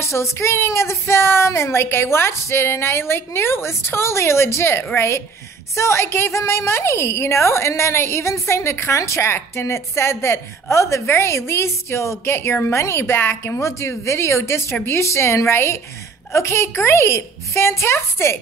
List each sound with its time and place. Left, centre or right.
0.0 s a woman's voice: left